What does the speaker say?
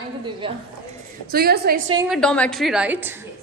So you are staying with dormitory, right?